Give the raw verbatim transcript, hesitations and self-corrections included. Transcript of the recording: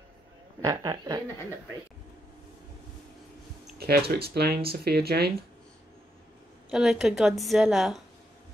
Uh, uh, uh. You're gonna end up breaking. Care to explain, Sophia Jane? You're like a Godzilla.